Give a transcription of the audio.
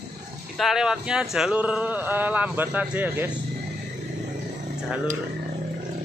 Kita lewatnya jalur lambat aja ya guys. Jalur.